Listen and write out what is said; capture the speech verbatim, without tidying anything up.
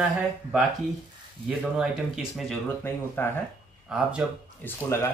है। बाकी ये दोनों आइटम की इसमें ज़रूरत नहीं होता है। आप जब इसको लगा।